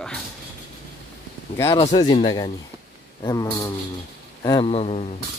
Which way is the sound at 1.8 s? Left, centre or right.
Left.